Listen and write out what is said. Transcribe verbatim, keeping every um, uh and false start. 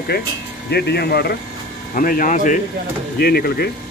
Okay, ये D M water हमें यहाँ से ये निकल के।